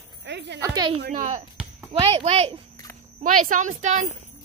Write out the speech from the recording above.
Okay, he's not. Wait, wait. Wait, it's almost done.